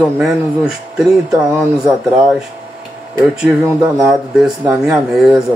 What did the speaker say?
Ou menos uns 30 anos atrás, eu tive um danado desse na minha mesa.